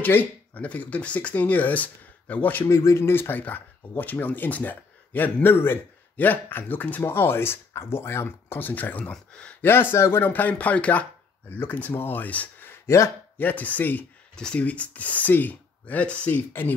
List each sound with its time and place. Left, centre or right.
0.0 s speech: left
2.6 s speech: left
9.1 s speech: centre
9.6 s a man's voice: left
10.2 s speech: left
12.8 s speech: left
13.4 s speech: left
14.3 s speech: centre